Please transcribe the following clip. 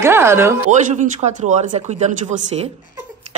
Chegando. Hoje o 24 horas é cuidando de você.